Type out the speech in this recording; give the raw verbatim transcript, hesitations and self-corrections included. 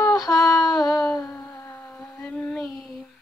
Me.